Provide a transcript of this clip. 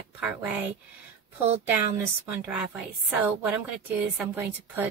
part way, pulled down this one driveway. So what I'm going to do is I'm going to put